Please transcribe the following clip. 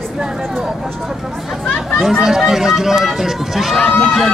Bulharský rozdělovač trošku přešlápnutí.